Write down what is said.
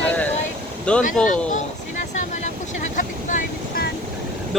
Doon po. Ano lang po, sinasama lang po siya ng kapitbahay minsan.